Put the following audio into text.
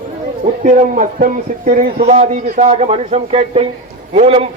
உத்திரம், அஸ்தம், சித்திரை, சுவாதி, விசாகம், அனுஷம், கேட்டை, மூலம்.